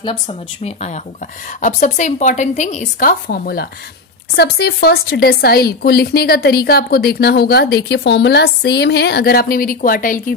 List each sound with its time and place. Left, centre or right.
0.0 s speech: left